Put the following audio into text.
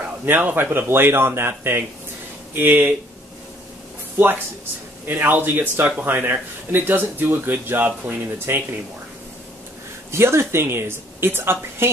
Now if I put a blade on that thing, it flexes and algae gets stuck behind there, and it doesn't do a good job cleaning the tank anymore. The other thing is, it's a pain.